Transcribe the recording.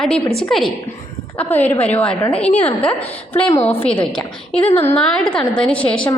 അടി പിടിച്ച് കരിയും. അപ്പോൾ ഈ ഒരു പരുവമായിട്ടുണ്ട്. ഇനി നമുക്ക് ഫ്ലെയിം ഓഫ് ചെയ്ത് വയ്ക്കാം. ഇത് നന്നായിട്ട് തണുത്തതിന് ശേഷം.